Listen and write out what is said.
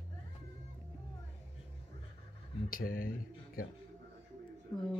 Okay, go.